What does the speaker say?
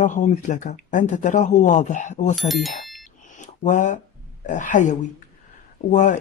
مثلك، أنت تراه واضح وصريح وحيوي.